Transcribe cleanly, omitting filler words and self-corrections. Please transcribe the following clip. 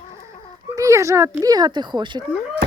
Бігати, бігати хочуть, ну.